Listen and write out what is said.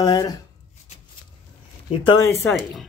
Galera, então é isso aí.